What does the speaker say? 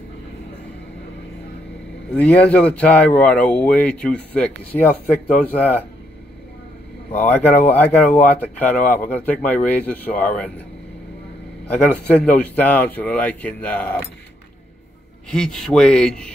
The ends of the tie rod are way too thick. You see how thick those are? Well, I got a lot to cut off. I'm gonna take my razor saw and I gotta thin those down so that I can heat swage.